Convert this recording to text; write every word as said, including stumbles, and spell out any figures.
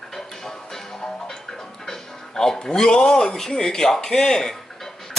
아, 뭐야, 이거 힘이 왜 이렇게 약해?